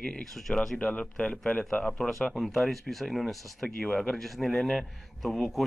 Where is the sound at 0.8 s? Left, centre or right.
Left.